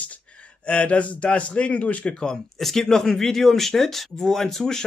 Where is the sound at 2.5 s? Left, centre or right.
Centre.